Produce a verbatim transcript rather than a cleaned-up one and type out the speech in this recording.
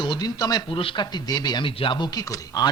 ওদিন তো আমায় পুরস্কারটি দেবে, আমি যাব কি করে?